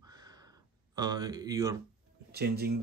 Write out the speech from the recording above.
You're changing.